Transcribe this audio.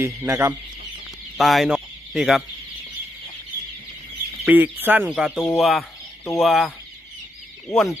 นะครับ ตายเนาะนี่ครับ ปีกสั้นกว่าตัว อ้วน